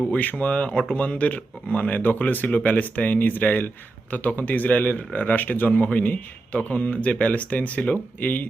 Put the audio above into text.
ওই সময় অটোমানদের মানে দখলে ছিল প্যালেস্তাইন, ইসরায়েল। তো তখন তো ইসরায়েলের রাষ্ট্রের জন্ম হয়নি, তখন যে প্যালেস্তাইন ছিল এই।